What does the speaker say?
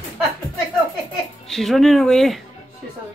She's running away. She's a